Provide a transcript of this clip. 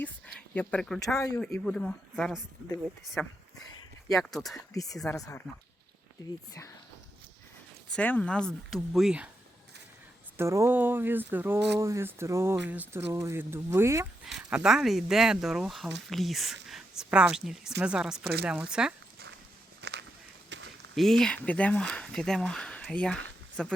Я переключаю і будемо зараз дивитися, як тут в лісі зараз гарно. Дивіться, це в нас дуби. Здорові, здорові, здорові, здорові дуби. А далі йде дорога в ліс. Справжній ліс. Ми зараз пройдемо це і підемо. Я записую.